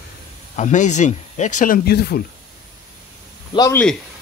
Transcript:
Amazing, excellent, beautiful, lovely.